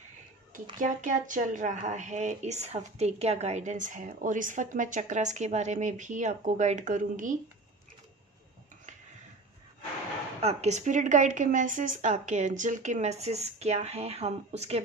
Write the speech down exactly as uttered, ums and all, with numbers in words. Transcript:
कि क्या क्या चल रहा है इस हफ्ते, क्या गाइडेंस है। और इस वक्त मैं चक्रास के बारे में भी आपको गाइड करूंगी। आपके स्पिरिट गाइड के मैसेज, आपके एंजल के मैसेज क्या हैं, हम उसके।